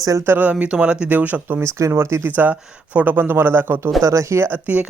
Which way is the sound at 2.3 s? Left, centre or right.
Right.